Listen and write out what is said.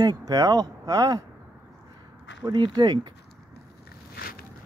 Think, pal? Huh? What do you think?